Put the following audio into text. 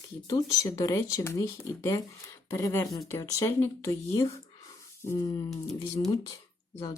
І тут ще, до речі, в них іде перевернутий отшельник, то їх візьмуть за.